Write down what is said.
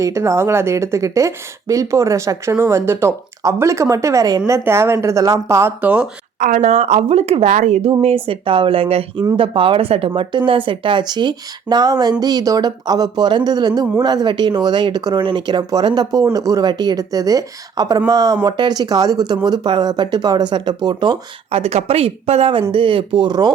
சொல்லிட்டு நாங்களும் அதை எடுத்துக்கிட்டு பில் போடுற செக்ஷனும் வந்துட்டோம். அவளுக்கு மட்டும் வேறு என்ன தேவைன்றதெல்லாம் பார்த்தோம். ஆனால் அவளுக்கு வேறு எதுவுமே செட் ஆகலைங்க. இந்த பாவாடை சட்டை மட்டும்தான் செட் ஆச்சு. நான் வந்து இதோட அவள் பிறந்ததுலேருந்து மூணாவது வாட்டி என்னவோ தான் எடுக்கணும்னு நினைக்கிறேன். பிறந்தப்போ ஒன்று ஒரு வாட்டி எடுத்தது. அப்புறமா மொட்டை அடித்து காது குத்தும் போது பட்டு பாவாடை சட்டை போட்டோம். அதுக்கப்புறம் இப்போ தான் வந்து போடுறோம்.